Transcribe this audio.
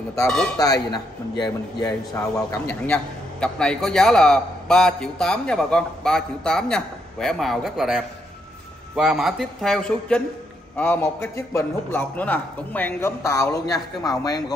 Người ta vuốt tay gì nè, mình về sờ vào cảm nhận nha. Cặp này có giá là 3,8 triệu nha bà con, 3,8 triệu nha. Vẽ màu rất là đẹp. Và mã tiếp theo số 9, một cái chiếc bình hút lọc nữa nè, cũng men gốm tàu luôn nha, cái màu men.